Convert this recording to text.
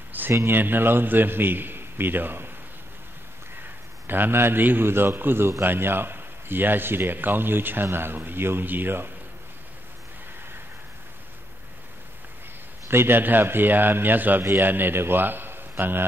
ဆင်ခင်နှလုံးသွင်းမိပြီးတော့ ဒါနတည်းဟူသောကုသိုလ်ကံကြောင့်ရရှိတဲ့ကောင်းကျိုးချမ်းသာကိုယုံကြည်တော့ သိတ္တထဘုရားမြတ်စွာဘုရားနဲ့တကွသံဃာ